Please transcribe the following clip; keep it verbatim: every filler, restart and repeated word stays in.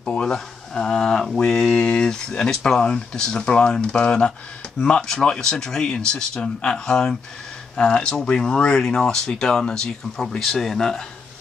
Boiler uh, with, and it's blown, this is a blown burner, much like your central heating system at home. Uh, it's all been really nicely done, as you can probably see in that.